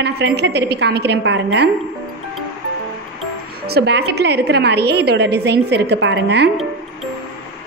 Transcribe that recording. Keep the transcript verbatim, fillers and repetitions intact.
நான் ஃப்ரண்ட்டில் திருப்பி காமிக்கிறேன் பாருங்கள். ஸோ பேக்கெட்டில் இருக்கிற மாதிரியே இதோட டிசைன்ஸ் இருக்குது பாருங்கள்.